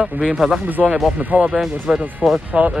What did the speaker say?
Und wir gehen ein paar Sachen besorgen. Er braucht eine Powerbank und so weiter und so fort. Schaut